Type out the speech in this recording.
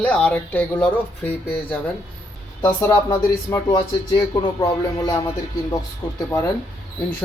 আর একটা এগুলোরও ফ্রি পেয়ে যাবেন। তাছাড়া আপনাদের স্মার্ট ওয়াচে যে কোনো প্রবলেম হলে আমাদেরকে ইনবক্স করতে পারেন।